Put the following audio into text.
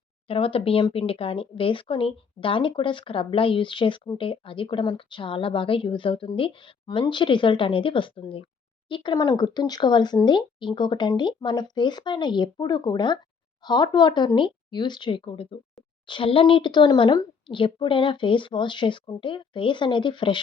తర్వాత బియ్యం పిండి కానీ వేసుకొని దాన్ని కూడా స్క్రబ్లా యూజ్ చేసుకుంటే అది కూడా మనకు చాలా బాగా యూజ్ అవుతుంది. మంచి రిజల్ట్ అనేది వస్తుంది. ఇక్కడ మనం గుర్తుంచుకోవాల్సింది ఇంకొకటండి, మన ఫేస్ పైన ఎప్పుడూ కూడా హాట్ వాటర్ని యూజ్ చేయకూడదు. చల్లనీటితో మనం ఎప్పుడైనా ఫేస్ వాష్ చేసుకుంటే ఫేస్ అనేది ఫ్రెష్.